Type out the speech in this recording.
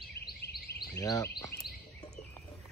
Yep.